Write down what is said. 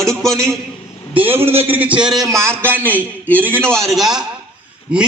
కడుక్కొని దేవుని దగ్గరికి చేరే మార్గాన్ని ఎరిగిన వారుగా.